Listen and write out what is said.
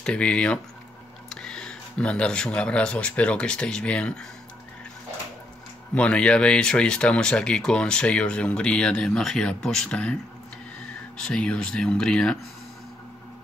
Este vídeo. Mandaros un abrazo, espero que estéis bien. Bueno, ya veis, hoy estamos aquí con sellos de Hungría, de Magia Posta, ¿eh? Sellos de Hungría.